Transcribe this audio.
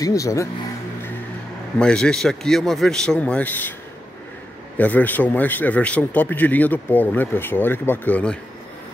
Cinza, né? Mas esse aqui é uma versão mais, é a versão top de linha do Polo, né, pessoal? Olha que bacana, né?